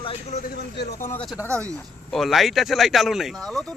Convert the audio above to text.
লাইটগুলো দেখবেন যে লতানো গাছে ঢাকা হয়ে গেছে। ও লাইট আছে, লাইট আলো নেই। না, আলো তো।